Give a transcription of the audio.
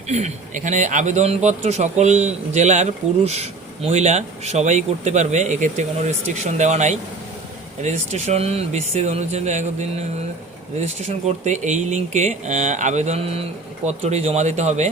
এখানে আবেদনপত্র সকল জেলার পুরুষ মহিলা সবাই করতে পারবে, এক্ষেত্রে কোনো রেস্ট্রিকশন দেওয়া নাই। রেজিস্ট্রেশন বিচ্ছেদ অনুচ্ছেদ একদিন রেজিস্ট্রেশন করতে এই লিঙ্কে আবেদনপত্রটি জমা দিতে হবে।